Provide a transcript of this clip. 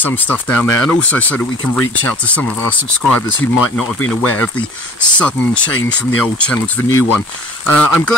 Some stuff down there, and also so that we can reach out to some of our subscribers who might not have been aware of the sudden change from the old channel to the new one. I'm glad.